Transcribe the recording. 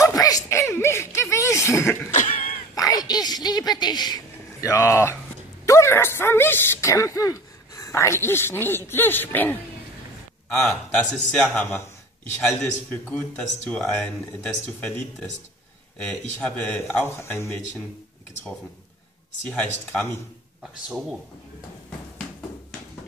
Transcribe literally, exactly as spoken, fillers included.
Du bist in mich gewesen, weil ich liebe dich. Ja. Du musst für mich kämpfen, weil ich niedlich bin. Ah, das ist sehr Hammer. Ich halte es für gut, dass du ein, dass du verliebt bist. Äh, ich habe auch ein Mädchen getroffen. Sie heißt Grammy. Ach so.